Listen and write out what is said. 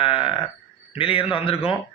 வெளியே இருந்து வந்திருக்கோம்.